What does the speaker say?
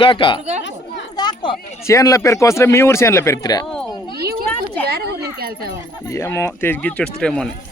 కాక చేనుల పెరుకొస్తే మీ ఊరు చేనుల పెరుగుతారా ఏమో గిచ్చిస్తారేమో అని.